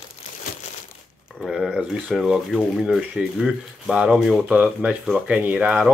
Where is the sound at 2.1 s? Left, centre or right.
Centre.